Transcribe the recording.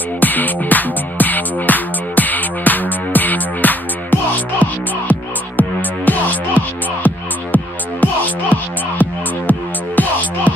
(no speech)